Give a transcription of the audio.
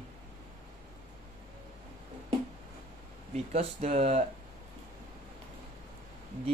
Because the